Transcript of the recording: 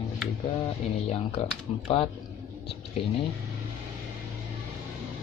Yang ketiga, ini yang keempat, seperti ini.